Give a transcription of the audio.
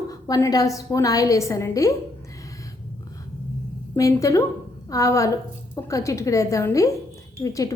1.5 spoon oil వేసానండి. మెంతులు, ఆవాలు ఒక చిటికెడు వేద్దామండి. ఇవి.